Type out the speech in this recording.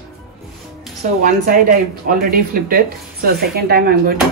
So one side I already flipped it. So second time I'm going to